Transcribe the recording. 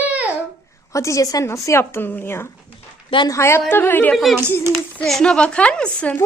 Hatice, sen nasıl yaptın bunu ya? Ben hayatta böyle yapamam. Çizmişsin. Şuna bakar mısın?